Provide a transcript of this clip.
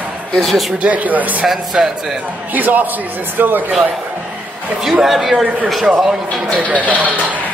Is just ridiculous. 10 sets in. He's off season, still looking like. If you had to get ready for a show, how long do you think it'd take right now?